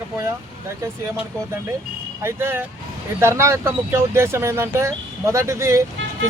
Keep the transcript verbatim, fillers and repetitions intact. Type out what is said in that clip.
పోయా, దయచేసి ఏమనుకోవద్దండి. అయితే ఈ ధర్నా యొక్క ముఖ్య ఉద్దేశం ఏంటంటే, మొదటిది.